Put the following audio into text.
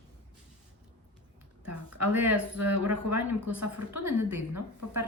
Так, але з урахуванням колеса фортуни не дивно, по-перше.